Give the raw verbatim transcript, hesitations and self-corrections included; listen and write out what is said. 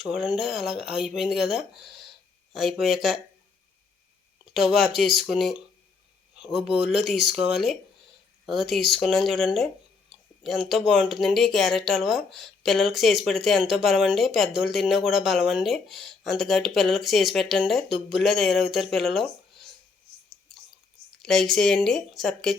చూడండి, అలా అయిపోయింది కదా. అయిపోయాక స్టవ్ ఆఫ్ చేసుకుని ఓ బౌల్లో తీసుకోవాలి. అలా తీసుకున్నాను చూడండి, ఎంతో బాగుంటుందండి ఈ క్యారెట్ హల్వా. పిల్లలకి చేసి పెడితే ఎంతో బలం అండి, పెద్దోళ్ళు తిన్నా కూడా బలం అండి. అంతకంటే పిల్లలకి చేసి పెట్టండి, దుబ్బుల్లో తయారవుతారు పిల్లలు. లైక్ చేయండి, సబ్స్క్రైబ్.